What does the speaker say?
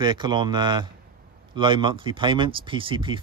Vehicle on low monthly payments, PCP.